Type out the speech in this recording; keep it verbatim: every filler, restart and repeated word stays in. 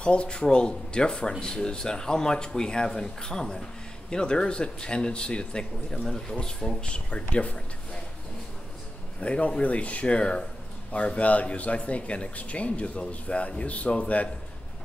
Cultural differences and how much we have in common. You know, there is a tendency to think, wait a minute, those folks are different. They don't really share our values. I think an exchange of those values so that